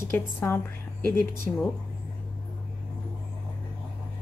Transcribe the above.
Étiquettes simples et des petits mots.